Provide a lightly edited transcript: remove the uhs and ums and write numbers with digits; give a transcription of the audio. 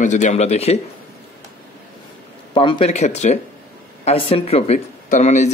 যদি আমরা দেখি পাম্পের ক্ষেত্রে আইসেন্ট্রপিক, তার মানে এই